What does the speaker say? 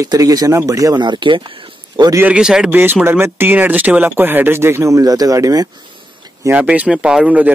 एक तरीके से ना बढ़िया बना रखी है। और रियर की side base model में 3 एडजस्टेबल आपको हेडरेस्ट देखने को मिल जाते हैं गाड़ी में। यहाँ पे इसमें पावर विंडो दे।